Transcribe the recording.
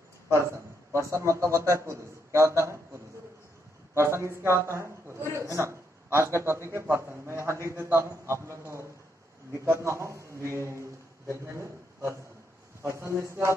Person. Person मतलब होता है पुरुष। क्या होता है? पुरुष। पर्सन मीन्स क्या होता है? पुरुष, है ना। आज का टॉपिक है पर्सन। मैं यहाँ लिख देता हूँ, आप लोग को दिक्कत ना हो देखने में। Person, person means क्या?